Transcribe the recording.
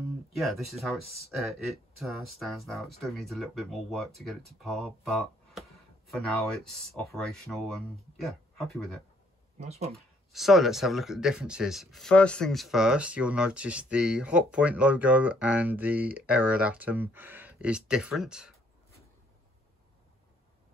Yeah, this is how it stands now. It still needs a little bit more work to get it to par, but for now it's operational and yeah, happy with it. Nice one. So let's have a look at the differences. First things first, you'll notice the Hotpoint logo and the Aerial Atom is different.